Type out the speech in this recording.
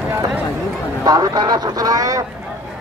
भाविकांना सूचना आहे.